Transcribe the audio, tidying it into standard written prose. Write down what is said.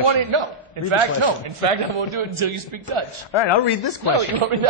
No. In fact, no. In fact, I won't do it until you speak Dutch. All right, I'll read this question. No, you won't read.